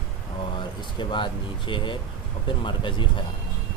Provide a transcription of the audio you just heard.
और इसके बाद नीचे है और फिर मरकज़ी ख़याबान।